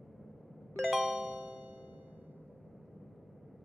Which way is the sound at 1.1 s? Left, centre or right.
Right.